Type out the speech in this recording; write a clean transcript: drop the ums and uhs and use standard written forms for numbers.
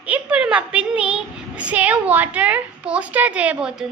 ఇప్పుడు మా పిన్ని save water poster చేయబోతుంది.